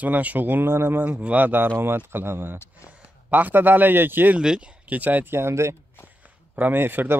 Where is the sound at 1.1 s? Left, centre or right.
Centre.